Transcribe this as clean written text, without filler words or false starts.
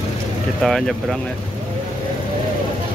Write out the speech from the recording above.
Kita nyebrang ya.